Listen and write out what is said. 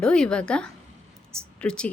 ಇವಾಗ ರುಚಿಗೆ.